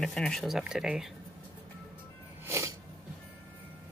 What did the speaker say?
To finish those up today.